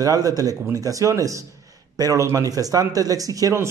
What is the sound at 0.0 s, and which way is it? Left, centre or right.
Speech, right.